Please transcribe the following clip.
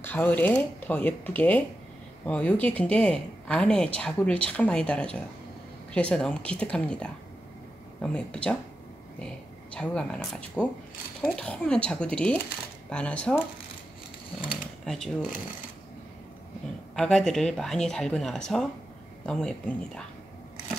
가을에 더 예쁘게, 여기 근데 안에 자구를 참 많이 달아줘요. 그래서 너무 기특합니다. 너무 예쁘죠? 네, 자구가 많아가지고 통통한 자구들이 많아서 아주 아가들을 많이 달고 나와서 너무 예쁩니다.